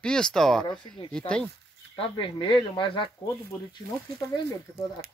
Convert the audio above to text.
Pista, ó. Agora é o seguinte, e tem... Tá vermelho, mas a cor do buriti não fica vermelho. Fica a